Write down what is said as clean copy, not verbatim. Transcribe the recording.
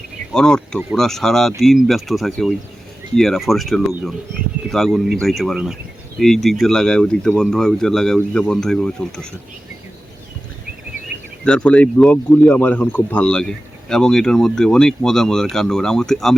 অনর্থক। ওরা সারা দিন ব্যস্ত থাকে ওই ইয়ারা ফরেস্টের লোকজন, কিন্তু আগুন নিভাইতে পারে না। এই দিক দিয়ে লাগায় ওই দিক দিয়ে বন্ধ হয়, ওই দিক দিয়ে লাগায় ওই দিক দিয়ে বন্ধ হয়, এইভাবে চলতেছে। যার ফলে এই ব্লগগুলি আমার এখন খুব ভালো লাগে এবং এটার মধ্যে অনেক মজার মজার কাণ্ড করে। আমি।